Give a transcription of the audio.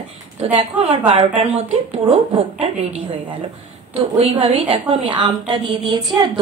তো দেখো আমার 12টার মধ্যে পুরো ভোগটা রেডি হয়ে গেল। তো ওইভাবেই দেখো আমি আমটা দিয়ে দিয়েছি আর।